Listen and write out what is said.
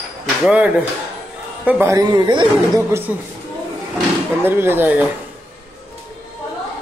Good. तो भारी नहीं हो गया दो कुर्सी अंदर भी ले जाएगा।